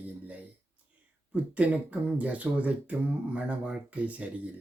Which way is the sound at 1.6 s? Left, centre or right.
Right.